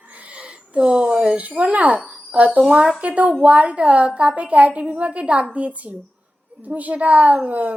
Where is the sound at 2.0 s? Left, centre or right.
Right.